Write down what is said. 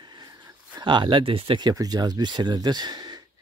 Hala destek yapacağız bir senedir.